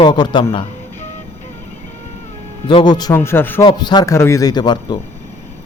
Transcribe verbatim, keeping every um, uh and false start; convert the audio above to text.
করতাম না, জগৎ সংসার সব ছারখার হয়ে যাইতে পারত।